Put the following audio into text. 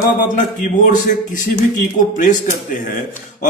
आप अपना कीबोर्ड से किसी भी की को प्रेस करते हैं।